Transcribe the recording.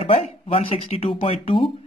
By 162.2.